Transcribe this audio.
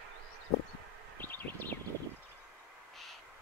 (no speech)